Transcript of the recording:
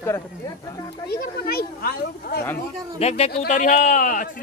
देख देख के उतरिहा।